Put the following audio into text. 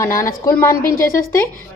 మా నాన్న స్కూల్ మాన్పించేసేస్తే.